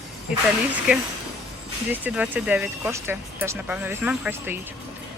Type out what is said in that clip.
Італійське. 229 коштує. Теж, напевно, візьмемо, хай стоїть.